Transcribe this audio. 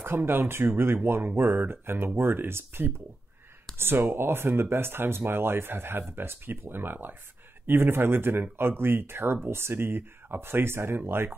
Come down to really one word, and the word is people. So often the best times of my life have had the best people in my life. Even if I lived in an ugly, terrible city, a place I didn't like,